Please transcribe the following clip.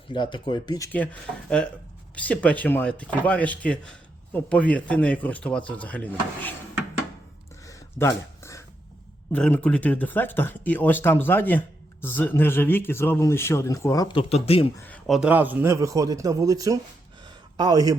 Для такої пічки. Всі печі мають такі варіжки. Ну, повір, ти нею користуватися взагалі не будеш. Далі. Вермикулітовий дефлектор. І ось там ззаді з нержавійки зроблений ще один короб. Тобто дим одразу не виходить на вулицю, а.